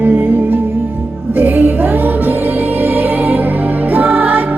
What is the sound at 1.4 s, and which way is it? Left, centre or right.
Music, right.